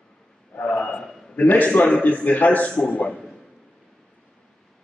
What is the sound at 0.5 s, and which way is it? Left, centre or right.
Speech, left.